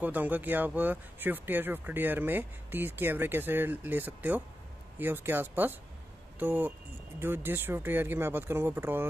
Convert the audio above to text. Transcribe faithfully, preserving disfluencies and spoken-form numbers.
बताऊंगा कि आप स्विफ्ट या स्विफ्ट डिजायर में तीस की एवरेज कैसे ले सकते हो या उसके आसपास। तो जो जिस स्विफ्ट डिजायर की मैं बात करूँ वो पेट्रोल।